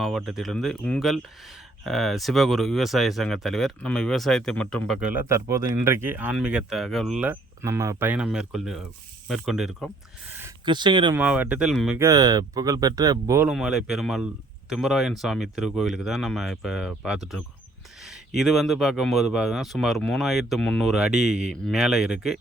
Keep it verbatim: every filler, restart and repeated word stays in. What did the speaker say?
மாவட்டத்திலிருந்து உங்கள் சிவகுரு விவசாய சங்க தலைவர். நம்ம விவசாயத்தை மற்றும் பக்கத்தில் தற்போது இன்றைக்கு ஆன்மீக தகவலில் நம்ம பயணம் மேற்கொண்டு மேற்கொண்டிருக்கோம். கிருஷ்ணகிரி மாவட்டத்தில் மிக புகழ்பெற்ற போலுமலை பெருமாள் திம்மராயன் சுவாமி திருக்கோவிலுக்கு தான் நம்ம இப்போ பார்த்துட்ருக்கோம். இது வந்து பார்க்கும்போது பார்த்தீங்கன்னா சுமார் மூணாயிரத்து முந்நூறு அடி மேலே இருக்குது.